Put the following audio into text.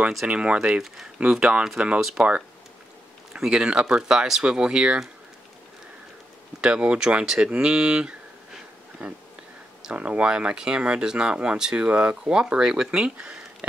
Joints anymore. They've moved on for the most part. We get an upper thigh swivel here, double jointed knee. I don't know why my camera does not want to cooperate with me.